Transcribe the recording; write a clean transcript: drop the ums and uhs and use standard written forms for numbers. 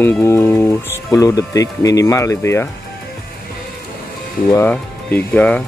Tunggu 10 detik minimal itu ya. 2, 3,